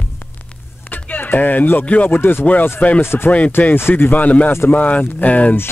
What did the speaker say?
And look, you up with this world's famous supreme team, C. Divine the Mastermind and